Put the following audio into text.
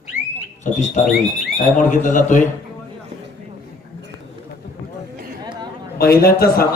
Satish तारवे. Time out घेतला जातोय. महिलांचा सामना.